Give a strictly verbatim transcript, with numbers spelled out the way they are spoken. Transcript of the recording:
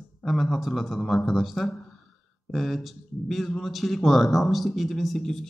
Hemen hatırlatalım arkadaşlar. Ee, biz bunu çelik olarak almıştık. yedi bin sekiz yüz.